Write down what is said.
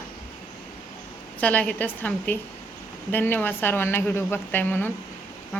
चला, इथंच थांबते. धन्यवाद सर्वांना व्हिडिओ बघताय म्हणून.